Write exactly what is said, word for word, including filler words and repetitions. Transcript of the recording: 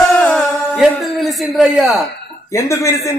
ఎందుకు పిలిచిండ్రయ్యా? ఎందుకు పిలిచిండ్రు?